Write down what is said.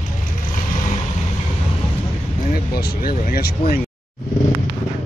Man, it busted everything. That spring.